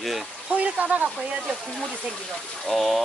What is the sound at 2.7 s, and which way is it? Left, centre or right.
Speech, centre.